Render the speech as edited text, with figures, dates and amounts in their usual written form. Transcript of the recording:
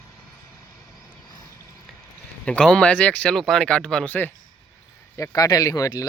ઘઉંમાં આજે એક સહેલું પાણી કાઢવાનું છે, એક કાઢેલી હું એટલે.